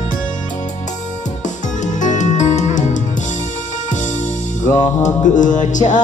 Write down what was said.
Gõ cửa cha.